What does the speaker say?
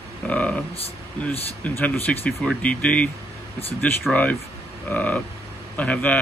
This Nintendo 64 DD. It's a disk drive. I have that.